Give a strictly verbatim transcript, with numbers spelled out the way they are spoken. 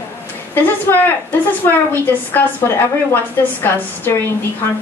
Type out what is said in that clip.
This is where this is where we discuss whatever we want to discuss during the conference.